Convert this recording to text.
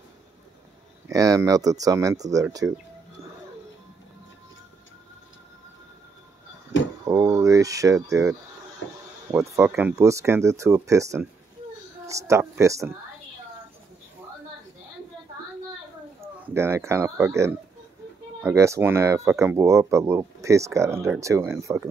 And I melted some into there too. Holy shit, dude. What fucking boost can do to a piston. Stock piston. Then I kind of fucking, I guess when I fucking blew up, a little piece got in there too and fucking